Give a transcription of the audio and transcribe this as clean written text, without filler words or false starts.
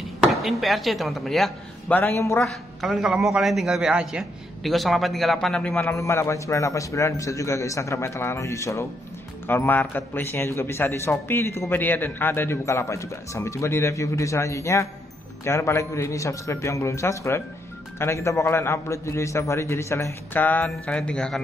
Made in PRC teman-teman ya. Barangnya murah. Kalian kalau mau kalian tinggal WA aja di 083865658989, bisa juga ke Instagram @lanohjisolo. Kalau marketplace-nya juga bisa di Shopee, di Tokopedia, dan ada di Bukalapak juga. Sampai jumpa di review video selanjutnya. Jangan lupa like video ini, subscribe yang belum subscribe, karena kita bakalan upload video setiap hari. Jadi silahkan kalian tinggalkan.